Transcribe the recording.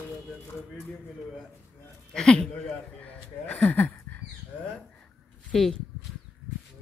Sí.